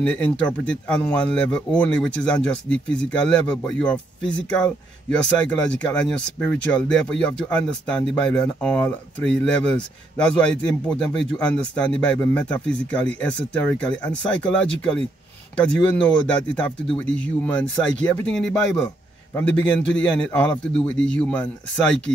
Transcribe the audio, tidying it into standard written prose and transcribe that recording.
Interpret it on one level only, which is on just the physical level. But you are physical, you are psychological, and you're spiritual. Therefore, you have to understand the Bible on all three levels. That's why it's important for you to understand the Bible metaphysically, esoterically, and psychologically, because you will know that it has to do with the human psyche. Everything in the Bible, from the beginning to the end, it all have to do with the human psyche.